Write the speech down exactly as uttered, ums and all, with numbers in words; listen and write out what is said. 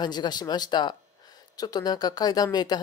感じがしました。ちょっとなんか怪談めいた。